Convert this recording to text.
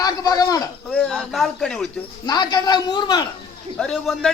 ನಾಲ್ಕು ಭಾಗ ಮಾಡ. ನಾಲ್ಕಣೆ ಉಳಿತು. ನಾಲ್ಕಂದ್ರಾಗ ಮೂರ್ ಮಾಡ. ಅರೆ, ಒಂದ.